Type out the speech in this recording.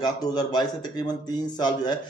अगस्त 2022 से तकरीबन 3 साल जो है।